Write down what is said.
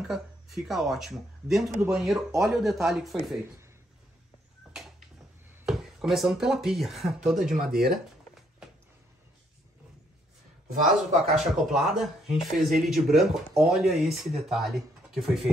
Fica ótimo. Dentro do banheiro, olha o detalhe que foi feito. Começando pela pia, toda de madeira. Vaso com a caixa acoplada, a gente fez ele de branco. Olha esse detalhe que foi feito.